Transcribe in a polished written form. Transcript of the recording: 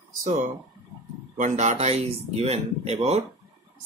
So one data is given about.